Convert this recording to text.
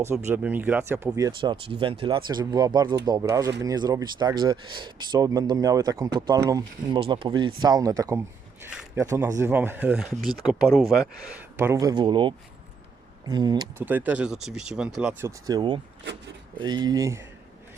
Sposób, żeby migracja powietrza, czyli wentylacja, żeby była bardzo dobra, żeby nie zrobić tak, że pszczoły będą miały taką totalną, można powiedzieć, saunę, taką, ja to nazywam brzydko parówę w ulu. Tutaj też jest oczywiście wentylacja od tyłu i